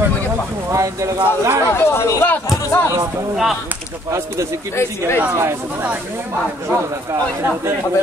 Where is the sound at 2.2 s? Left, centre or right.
Left.